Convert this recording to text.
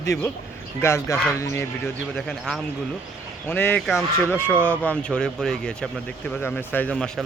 দিব, গাছ গাছালি নিয়ে ভিডিও দিব। দেখেন আমগুলো, অনেক আম ছিল, সব আম ঝরে পড়ে গিয়েছে। আপনারা দেখতে পাচ্ছেন আমের সাইজও মাশাআল্লাহ।